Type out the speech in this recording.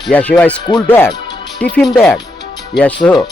याशिवाय school bag, tiffin bag यासह.